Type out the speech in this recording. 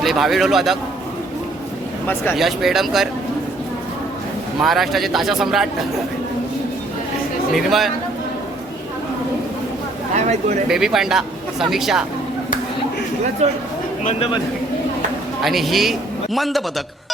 आपले भावी ढोलवादक. नमस्कार. यश पेडमकर, महाराष्ट्राचे ताशा सम्राट निर्मळ. काय माहित कोण आहे? बेबी पांडा, समीक्षा. मंद मंद. आणि ही मंद पथक.